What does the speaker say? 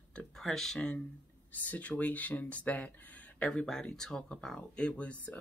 depression situations that everybody talk about. It was